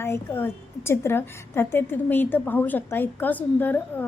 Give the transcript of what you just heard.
एक चित्र, तर ते तुम्ही इथं पाहू शकता. इतका सुंदर.